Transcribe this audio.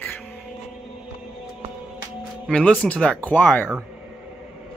I mean, listen to that choir.